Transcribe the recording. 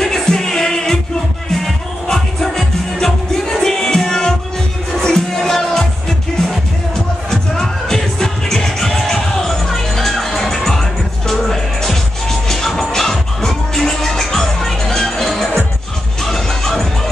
Take a stand in command. Nobody turn it and don't give a damn. My name's I got a license to kill. And what's the time? It's time to get ill. I'm Mr. Ed. Who are you?